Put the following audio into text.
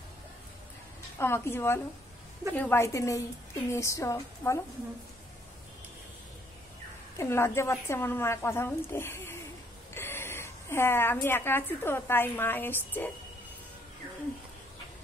আমার কিছু বলো, কেউ বাড়িতে নেই, তুমি এসছো, বলো। কেন লজ্জা পাচ্ছে আমার মা কথা বলতে? হ্যাঁ, আমি একা আছি তো, তাই মা এসছে।